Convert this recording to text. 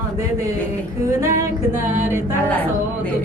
네네. 그날 그날에 따라서 네. 또.